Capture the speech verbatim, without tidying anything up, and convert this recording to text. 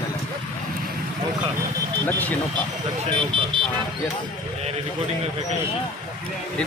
नोखा। लक्ष्य नोखा। लक्ष्य नोखा। हाँ, यस। रिकॉर्डिंग।